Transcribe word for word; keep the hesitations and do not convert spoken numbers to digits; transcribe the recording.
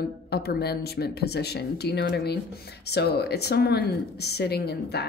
upper management position. Do you know what I mean? So it's someone sitting in that.